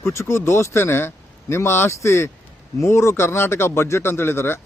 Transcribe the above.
ಕುಚುಕು ದೋಸ್ತೇನೆ ನಿಮ್ಮ ಆಸ್ತಿ 3 ಕರ್ನಾಟಕ ಬಡ್ಜೆಟ್ ಅಂತ ಹೇಳಿದ್ದಾರೆ.